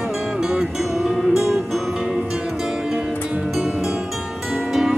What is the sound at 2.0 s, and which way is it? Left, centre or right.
Music, centre.